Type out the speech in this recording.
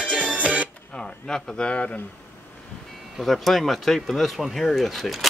Alright, enough of that. And was I playing my tape in this one here? Yes, see.